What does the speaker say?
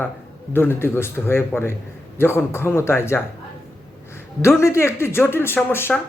দুর্নীতিগ্রস্ত হয়ে পড়ে যখন ক্ষমতায় যায়। দুর্নীতি একটি জটিল সমস্যা।